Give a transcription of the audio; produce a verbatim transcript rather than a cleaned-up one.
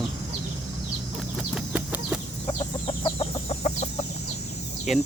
เห็น